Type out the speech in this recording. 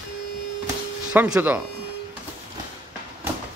30초다.